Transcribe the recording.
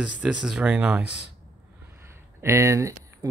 This is very nice. And